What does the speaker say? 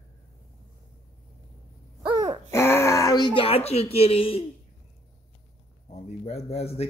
Ah, we got you, kitty. Only Brad Brad.